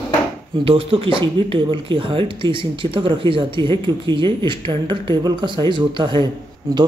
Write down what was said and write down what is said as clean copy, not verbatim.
दोस्तों, किसी भी टेबल की हाइट 30 इंची तक रखी जाती है क्योंकि ये स्टैंडर्ड टेबल का साइज़ होता है।